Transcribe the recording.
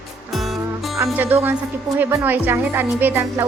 आमच्या दोघांसाठी पोहे बनवायचे आहेत आणि वेदांतला.